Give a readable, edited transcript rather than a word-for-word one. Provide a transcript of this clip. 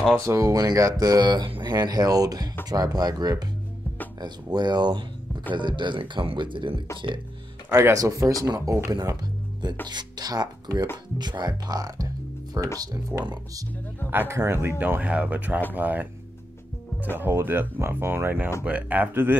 Also went and got the handheld tripod grip as well because it doesn't come with it in the kit. All right guys, so first I'm gonna open up the TopGrip tripod first and foremost. I currently don't have a tripod to hold up my phone right now, but after